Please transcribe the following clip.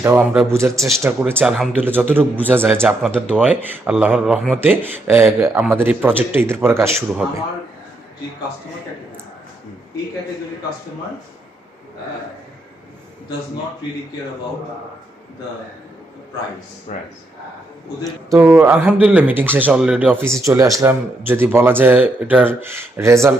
এটাও আমরা বোঝার চেষ্টা করেছি। আলহামদুলিল্লাহ, যতটুকু বোঝা যায় যে আপনাদের দোয়ায়, আল্লাহর রহমতে আমাদের এই প্রজেক্টটা ঈদের পরে কাজ শুরু হবে। আমার যে কাস্টমার ক্যাটাগরি, এই category customer does not really care about the price. Price. ওদের তো আলহামদুলিল্লাহ, মিটিং শেষে অলরেডি অফিসে চলে আসলাম। যদি বলা যায় এটার রেজাল্ট।